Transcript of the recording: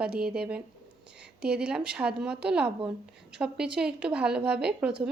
দিয়ে দেবেন। দিয়ে দিলাম স্বাদ মতো লবণ। সব কিছু একটু ভালোভাবে প্রথমে।